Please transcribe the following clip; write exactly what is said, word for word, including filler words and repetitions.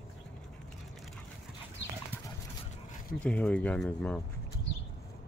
What the hell he got in his mouth?